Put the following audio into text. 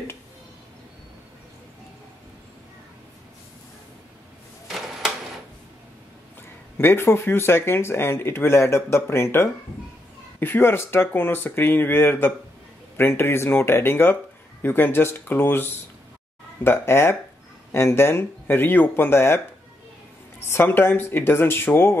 Wait for a few seconds and it will add up the printer. If you are stuck on a screen where the printer is not adding up, you can just close the app and then reopen the app. Sometimes it doesn't show.